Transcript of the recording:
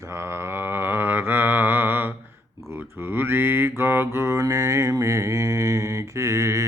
ধারা, গোধূলি গগনে মেঘে।